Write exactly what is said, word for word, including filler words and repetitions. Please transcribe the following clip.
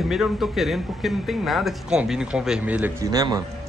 Vermelho eu não tô querendo porque não tem nada que combine com vermelho aqui, né, mano?